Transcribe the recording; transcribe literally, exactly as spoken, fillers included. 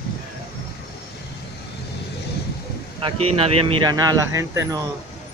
Aquí nadie mira nada, la gente no...